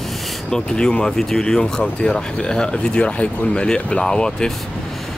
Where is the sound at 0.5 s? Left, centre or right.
Centre.